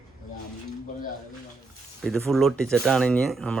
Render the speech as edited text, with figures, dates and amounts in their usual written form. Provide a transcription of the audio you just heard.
ഇത് ഫുൾ ഒട്ടിച്ചിട്ടാണ് ഇനി നമ്മൾ.